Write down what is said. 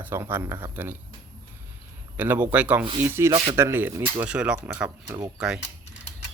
2000 นะครับตัวนี้ เป็นระบบไกกล่อง Easy Lock Stainless มีตัวช่วยล็อกนะครับ ระบบไก